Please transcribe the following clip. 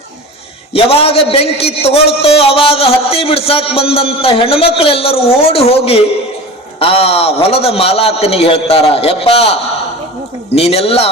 ಯಾವಾಗ ಬೆಂಕಿ ತಗೊಳ್ತೋ ಅವಾಗ ಹತ್ತಿ ಬಿಡ್ಸಾಕ್ ಬಂದಂತ ಹೆಣ್ಮಕ್ಳೆಲ್ಲರೂ ಓಡಿ ಹೋಗಿ ಆ ಹೊಲದ ಮಾಲಾಕನಿಗೆ ಹೇಳ್ತಾರ, ಯಪ್ಪ ನೀನೆಲ್ಲ.